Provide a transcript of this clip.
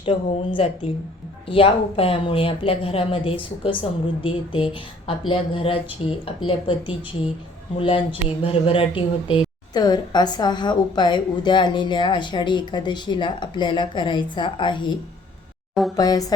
होऊन जातील. या उपायामुळे आपल्या घरामध्ये सुख समृद्धी येते, आपल्या घराची, आपल्या पतीची, मुलांची भरभराटी होते. तर असा हा उपाय उद्या आलेल्या आषाढी एकादशीला आपल्याला करायचा आहे. उपायासाठी.